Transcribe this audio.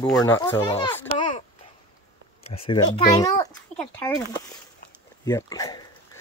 We're not so lost. I see that It kind of looks like a turtle. Yep.